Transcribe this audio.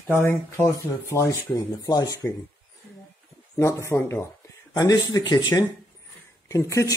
Darling, close the fly screen, the fly screen. Yeah. Not the front door. And this is the kitchen. Kitchen.